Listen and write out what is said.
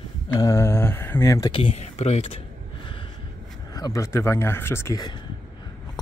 Miałem taki projekt oblatywania wszystkich.